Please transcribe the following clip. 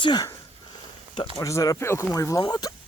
Так, може, зараз пилку мою вламати.